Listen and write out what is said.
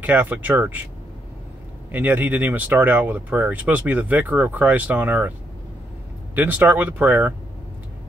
Catholic Church. And yet he didn't even start out with a prayer. He's supposed to be the vicar of Christ on earth. Didn't start with a prayer.